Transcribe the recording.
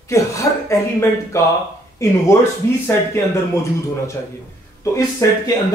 कि हर एलिमेंट का इनवर्स भी सेट के अंदर मौजूद होना चाहिए। तो इस सेट के अंदर।